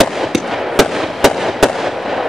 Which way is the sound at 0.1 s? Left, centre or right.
Centre.